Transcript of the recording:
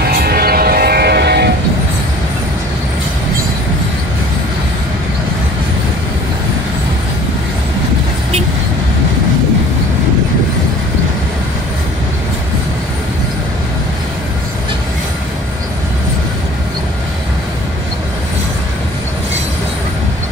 (no speech)